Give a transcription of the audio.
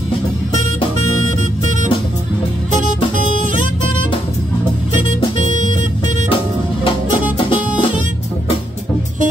(no speech)